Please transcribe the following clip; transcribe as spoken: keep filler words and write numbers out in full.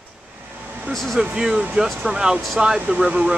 This is a view just from outside the River Room.